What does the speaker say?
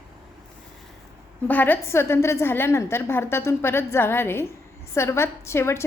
भारत स्वतंत्र झाल्यानंतर भारतातून परत जाणारे सर्वात शेवटचे.